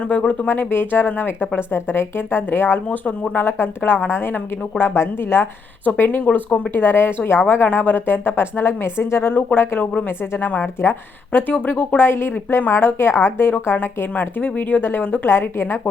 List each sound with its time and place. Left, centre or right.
0.1 s speech: left
0.4 s a woman's voice: left
3.4 s a woman's voice: left
5.8 s speech: left
6.7 s a woman's voice: left
9.3 s a woman's voice: left
11.9 s a woman's voice: left
14.1 s speech: left
14.8 s a woman's voice: left